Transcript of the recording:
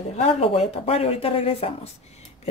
Dejar, lo voy a tapar y ahorita regresamos.